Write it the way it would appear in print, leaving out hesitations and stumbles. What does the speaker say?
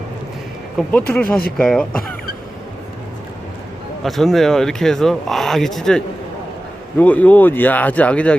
그럼 보트를 사실까요? 아, 좋네요. 이렇게 해서, 아, 이게 진짜, 요거, 야, 진짜 아기자기.